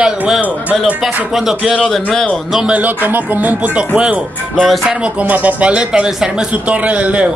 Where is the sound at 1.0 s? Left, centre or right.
Centre.